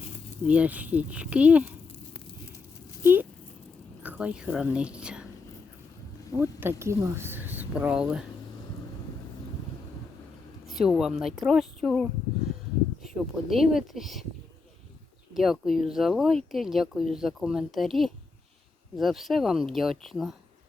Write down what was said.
В ящички і хай храниться. От такі у нас справи. Всього вам найкращого, що подивитесь. Дякую за лайки, дякую за коментарі. За все вам вдячна.